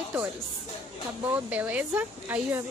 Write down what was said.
Setores. Acabou, beleza? Aí